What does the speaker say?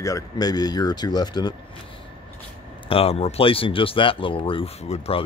Got maybe a year or two left in it. Replacing just that little roof would probably